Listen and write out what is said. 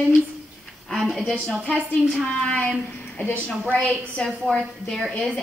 Additional testing time, additional breaks, so forth. There is